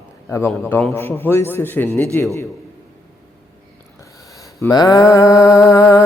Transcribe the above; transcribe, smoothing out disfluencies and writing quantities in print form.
এবং ধ্বংস হয়েছে সে নিজেও। মা।